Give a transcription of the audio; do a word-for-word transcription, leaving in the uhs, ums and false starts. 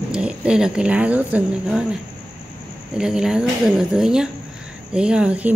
Đấy, đây là cái lá rốt rừng này các bác này. Đây là cái lá rốt rừng ở dưới nhá. Đấy, khi.